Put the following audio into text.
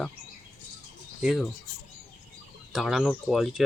দেখেছো দাঁড়ানোর কোয়ালিটি।